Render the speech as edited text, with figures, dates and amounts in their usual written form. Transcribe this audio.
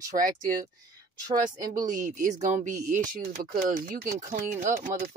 Attractive, trust and believe it's going to be issues because you can clean up motherfucking.